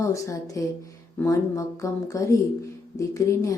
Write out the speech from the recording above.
સાથે મન મક્કમ કરી દીકરીને.